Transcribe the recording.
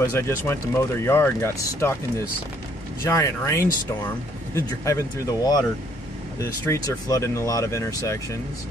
As I just went to mow their yard and got stuck in this giant rainstorm driving through the water. The streets are flooded in a lot of intersections.